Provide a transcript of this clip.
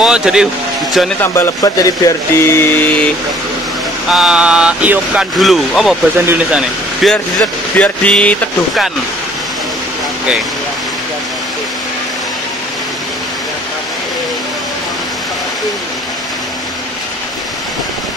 Oh, jadi hujannya tambah lebat, jadi biar di iupkan dulu. Apa bahasa Indonesia nih? Biar diteduhkan. Oke.